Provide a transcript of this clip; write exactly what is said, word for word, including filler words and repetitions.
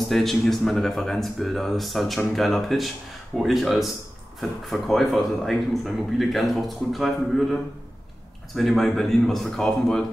Staging, hier sind meine Referenzbilder. Das ist halt schon ein geiler Pitch, wo ich als Verkäufer, also als Eigentümer von einer Immobilie gern drauf zurückgreifen würde. Also wenn ihr mal in Berlin was verkaufen wollt.